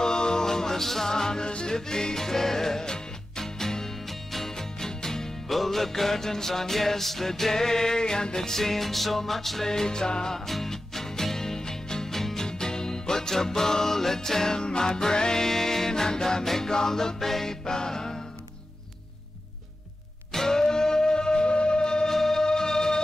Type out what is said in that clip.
When the sun is defeated. Pull the curtains on yesterday and it seems so much later. Put a bullet in my brain and I make all the paper.